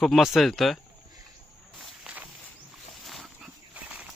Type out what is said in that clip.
खूप मस्त येतोय.